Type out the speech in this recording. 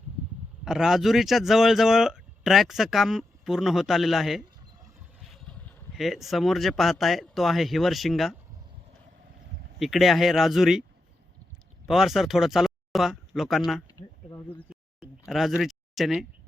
राजुरीच्या जवळजवळ ट्रॅकचं काम पूर्ण होत आलेलं आहे. हे समोर जे पाहताय तो आहे हिवरशिंगा, इकडे आहे राजुरी. पवार सर, थोडं चालवा लोकांना राजुरीच्याने.